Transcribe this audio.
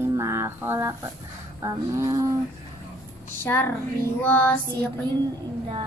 Ma khalaq wa min syarri ghasiqin idza.